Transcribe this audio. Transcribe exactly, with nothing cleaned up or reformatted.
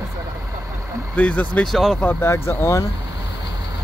Please just make sure all of our bags are on.